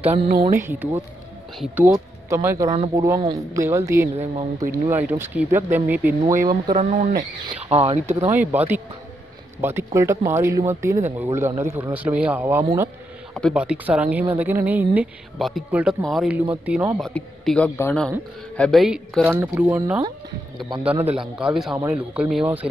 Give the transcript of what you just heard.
හිතන්න ඕනේ, හිතුවොත් තමයි කරන්න පුළුවන් දේවල් තියෙන්නේ. දැන් මම පෙන්නුවේ අයිටම්ස් කීපයක්. දැන් මේ පෙන්නුව ඒවම කරන්න ඕනේ නෑ. අනිත් එක තමයි බතික්. බතික් වලටත් මාර ඉල්ලුමක් තියෙන්නේ. දැන් ඔයගොල්ලෝ දන්නවා ඇති ෆොරිනර්ස්ලා මෙහෙ ආවාම වුණත් අපි බතික් සරන් එහෙම ඇඳගෙන නේ ඉන්නේ. බතික් වලටත් මාර ඉල්ලුමක් තියෙනවා. බතික් ටිකක් ගණන්. හැබැයි කරන්න පුළුවන් නම් මං දන්නවා දැන් ලංකාවේ සාමාන්‍ය ලෝකල් මේවා.